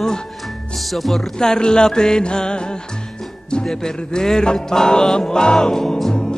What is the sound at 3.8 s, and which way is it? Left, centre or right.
Music, left.